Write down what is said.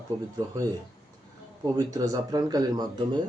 পবিত্র হয়ে পবিত্র জাফরানকালীর মাধ্যমে।